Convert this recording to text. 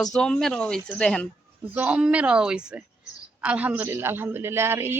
জম্মের হইছে, দেখেন জম্মের হইছে। আলহামদুলিল্লাহ আলহামদুলিল্লাহ। আর এই।